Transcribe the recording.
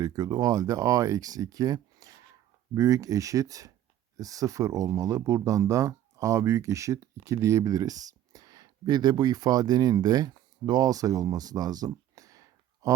Gerekiyordu. O halde a eksi 2 büyük eşit 0 olmalı. Buradan da a büyük eşit 2 diyebiliriz. Bir de bu ifadenin de doğal sayı olması lazım.